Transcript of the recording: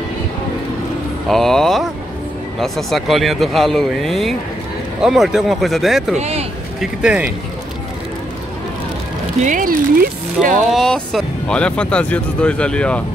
Ó, nossa sacolinha do Halloween. Ô, amor, tem alguma coisa dentro? Tem. O que que tem? Delícia! Nossa! Olha a fantasia dos dois ali, ó.